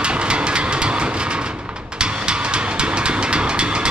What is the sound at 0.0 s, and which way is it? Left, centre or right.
Vehicle, right.